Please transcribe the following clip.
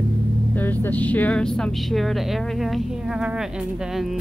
There's some shared area here, and then